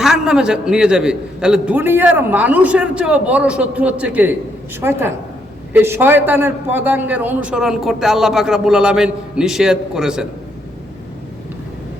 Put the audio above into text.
জাহান্নামে নিয়ে যাবে। তাহলে দুনিয়ার মানুষের চেয়েও বড় শত্রু হচ্ছে কে? শয়তান। এই শয়তানের পদাঙ্গের অনুসরণ করতে আল্লাহ পাক রাব্বুল আলামিন নিষেধ করেছেন।